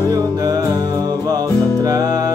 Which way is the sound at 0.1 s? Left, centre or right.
Right.